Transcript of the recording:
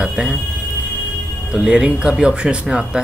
आते हैं। तो लेयरिंग का भी ऑप्शन इसमें आता।